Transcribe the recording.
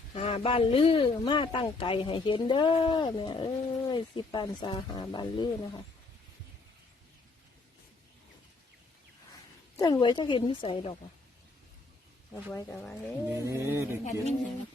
หาบ้านลือมาตั้งไก่ให้เห็นเด้อแม่เอ้ยสิปานซาหาบ้านลือนะคะ จะรวยจะเห็นนิสัยดอกอะ จะรวยแต่ว่าเฮ้ นี่ได้เจ็ด